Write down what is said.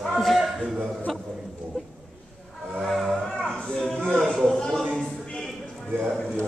Build up and coming home. The ideas of moving the